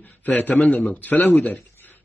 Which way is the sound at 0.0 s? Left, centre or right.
Left.